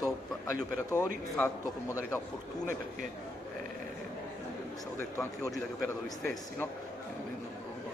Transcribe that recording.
Stop agli operatori, fatto con modalità opportune, perché è stato detto anche oggi dagli operatori stessi, no?